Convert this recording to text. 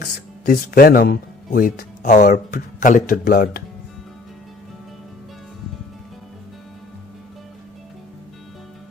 This venom with our collected blood.